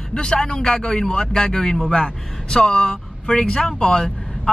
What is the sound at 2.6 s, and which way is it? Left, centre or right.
Speech, left.